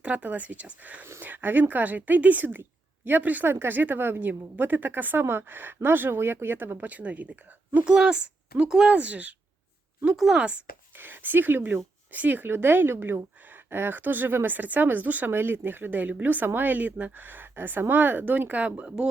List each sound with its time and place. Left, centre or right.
0.0 s a woman's voice: centre
10.9 s a woman's voice: right